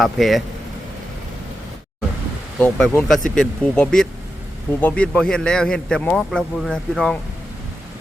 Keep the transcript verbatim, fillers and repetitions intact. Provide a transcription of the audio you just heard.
แพ ตรงไปพุ่นก็สิเป็นภูบบิด ภูบบิดบ่เห็นแล้วเห็นแต่หมอกแล้วพุ่นนะพี่น้อง